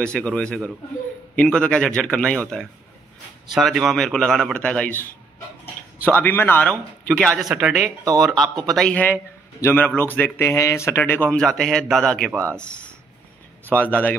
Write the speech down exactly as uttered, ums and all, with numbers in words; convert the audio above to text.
ऐसे करो ऐसे करो, इनको तो क्या झटझट करना ही होता है, सारा दिमाग मेरे को लगाना पड़ता है गाइस। सो अभी मैं नहा रहा हूँ क्योंकि आज है सैटरडे, तो और आपको पता ही है जो मेरा व्लॉग्स देखते हैं, सैटरडे को हम जाते हैं दादा के पास। सो आज दादा के।